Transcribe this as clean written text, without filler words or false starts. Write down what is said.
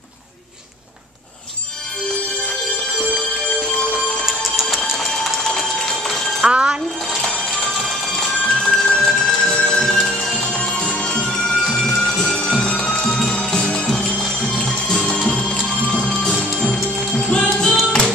On.